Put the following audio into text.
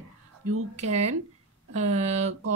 You can.